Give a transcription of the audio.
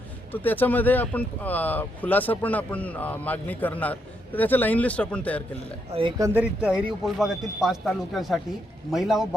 तो त्याच्यामध्ये आपण खुलासा पण आपण मागणी करणार. तर त्याचं लाईन लिस्ट आपण तयार केलेलं आहे. एकंदरीत अहेरी उपविभागातील 5 तालुक्यांसाठी महिला व